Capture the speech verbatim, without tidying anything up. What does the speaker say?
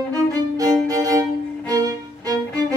(no speech)